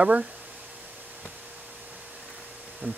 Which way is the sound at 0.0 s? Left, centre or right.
Right.